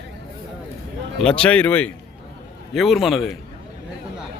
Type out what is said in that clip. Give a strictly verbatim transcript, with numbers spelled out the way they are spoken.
లక్ష ఇరవై. ఏ ఊరు మనది?